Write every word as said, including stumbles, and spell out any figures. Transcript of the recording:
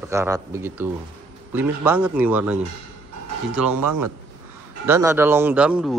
Karat begitu. Klimis banget nih warnanya. Kinclong banget. Dan ada long dam.